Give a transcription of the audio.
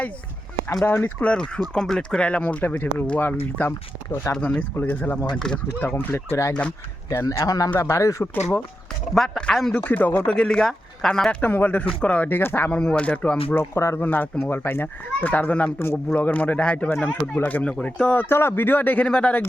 আমরা এখন স্কুলের শ্যুট কমপ্লিট করে আইলাম, উল্টা পিঠে ওয়াল দিতাম, তো তার জন্য স্কুলে গেছিলাম, ওখান থেকে শ্যুটটা কমপ্লিট করে আইলাম। দেন এখন আমরা বাড়ির শ্যুট করবো, but I am দুঃখিত কত গেলিগা, কারণ আমার একটা মোবাইলটা শ্যুট করা হয়, ঠিক আছে, আমার মোবাইলটা একটু আমি ব্লগ করার জন্য আরেকটা মোবাইল পাই না, তো তার জন্য আমি তোমাকে ব্লগের মধ্যে দেখাইতে পারলাম শ্যুটগুলো কেমন করি। তো চলো ভিডিও দেখে নিবা ডাইরেক্ট।